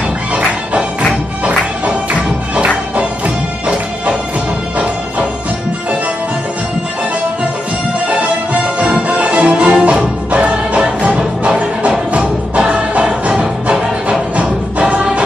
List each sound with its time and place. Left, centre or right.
1.4 s music: centre
8.1 s music: right